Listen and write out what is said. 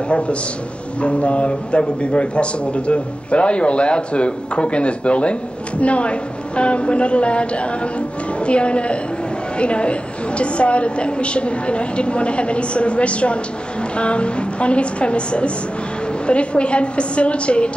Help us, then that would be very possible to do. But are you allowed to cook in this building? No, we're not allowed. The owner decided that we shouldn't, he didn't want to have any sort of restaurant on his premises. But if we had facility.